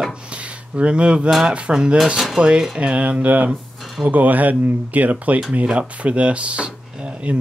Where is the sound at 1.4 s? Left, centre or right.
Centre.